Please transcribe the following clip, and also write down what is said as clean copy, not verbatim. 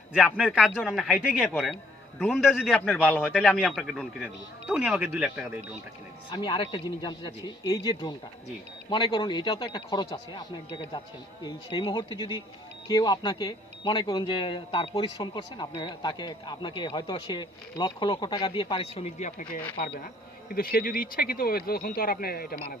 যে আপনার কাজ যখন আপনি হাইটে গিয়ে করেন, ড্রোন দিয়ে যদি আপনার ভালো হয় তাহলে আমি আপনাকে ড্রোন কিনে দেবো। তো উনি আমাকে 2 লাখ টাকা দিয়ে ড্রোনটা কিনে দিয়েছে। আমি আরেকটা জিনিস জানতে চাচ্ছি, এই যে ড্রোনটা, জি, মনে করুন এটাও তো একটা খরচ আছে, আপনি এক জায়গায় যাচ্ছেন, সেই মুহূর্তে যদি কেউ আপনাকে মনে করুন যে তার পরিশ্রম করছেন, আপনি তাকে, আপনাকে হয়তো সে লক্ষ লক্ষ টাকা দিয়ে পারিশ্রমিক দিয়ে আপনাকে পারবে না, কিন্তু সে যদি ইচ্ছাকৃতভাবে, তখন তো আর আপনি এটা মানাবেন।